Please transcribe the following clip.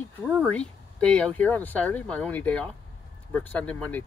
Dreary day out here on a Saturday, my only day off. Work Sunday, Monday,